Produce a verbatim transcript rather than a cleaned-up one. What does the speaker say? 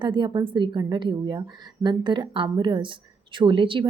आधी आपण श्रीखंड ठेवूया, नंतर आमरस, छोलेची.